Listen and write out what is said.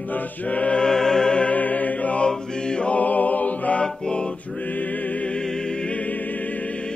The shade of the old apple tree.